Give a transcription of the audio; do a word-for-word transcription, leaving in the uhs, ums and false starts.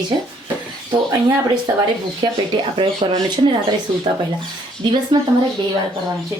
છે. તો અહીંયા આપણે સવારે ભૂખ્યા પેટે આ પ્રયોગ કરવાનો છે અને રાત્રે સૂતા પહેલાં. દિવસમાં તમારે બે વાર કરવાનો છે.